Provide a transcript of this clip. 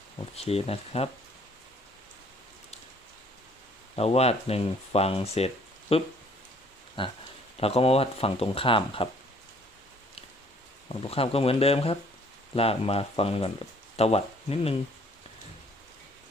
โอเคนะครับ เราวาดหนึ่งฝั่งเสร็จปุ๊บ เราก็มาวาดฝั่งตรงข้ามครับ ฝั่งตรงข้ามก็เหมือนเดิมครับ ลากมาฝั่งก่อนตวัดนิดนึง